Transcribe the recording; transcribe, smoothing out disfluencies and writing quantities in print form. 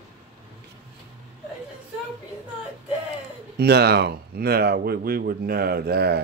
I just hope he's not dead. No, no, we would know that.